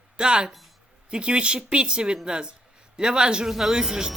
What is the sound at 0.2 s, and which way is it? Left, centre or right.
Speech, right.